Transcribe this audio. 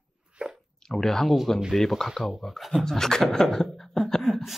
우리 한국은 네이버 카카오가 가지 않을까.